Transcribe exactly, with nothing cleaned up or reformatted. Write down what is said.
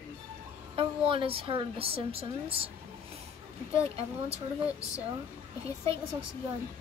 Everyone has heard of The Simpsons. I feel like everyone's heard of it, so if you think this looks good,